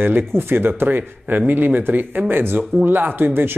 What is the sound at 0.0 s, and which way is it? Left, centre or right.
Speech, right.